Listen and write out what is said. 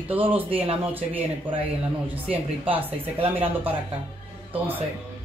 Todos los días en la noche viene por ahí en la noche, siempre, y pasa y se queda mirando para acá. Entonces,